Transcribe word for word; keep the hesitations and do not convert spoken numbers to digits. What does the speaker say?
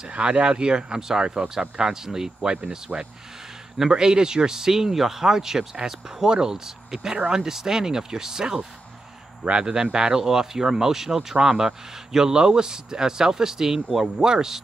It's hot out here. I'm sorry, folks. I'm constantly wiping the sweat. Number eight is you're seeing your hardships as portals, a better understanding of yourself. Rather than battle off your emotional trauma, your lowest uh, self-esteem, or worse,